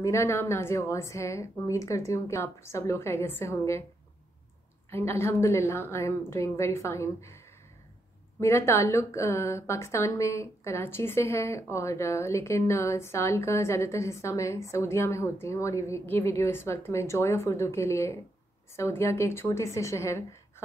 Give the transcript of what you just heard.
मेरा नाम नाज़िया गौस है। उम्मीद करती हूँ कि आप सब लोग खैरियत से होंगे एंड अल्हम्दुलिल्लाह I am doing very fine। मेरा ताल्लुक़ पाकिस्तान में कराची से है और लेकिन साल का ज़्यादातर हिस्सा मैं सऊदीया में होती हूँ और ये वीडियो इस वक्त मैं जॉय ऑफ उर्दू के लिए सऊदीया के एक छोटे से शहर।